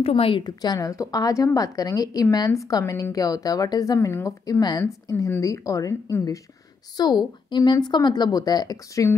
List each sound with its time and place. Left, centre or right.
0.1 s a woman's voice: left
0.7 s a woman's voice: left
4.1 s speech: left
4.6 s a woman's voice: left
5.4 s a woman's voice: left
7.0 s a woman's voice: left